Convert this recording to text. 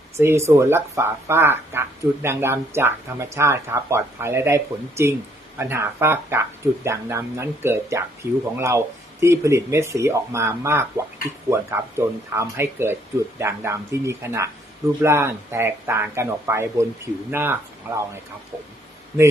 4 สูตรรักษาฝ้ากระจุดด่างดำจากธรรมชาติครับ ปลอดภัยและได้ผลจริง ปัญหาฝ้ากระจุดด่างดำนั้นเกิดจากผิวของเราที่ผลิตเม็ดสีออกมามากกว่าที่ควรครับ จนทำให้เกิดจุดด่างดำที่มีขนาดรูปร่างแตกต่างกันออกไปบนผิวหน้าของเรานะครับผม